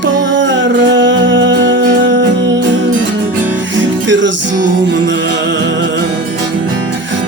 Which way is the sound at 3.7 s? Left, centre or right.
Right.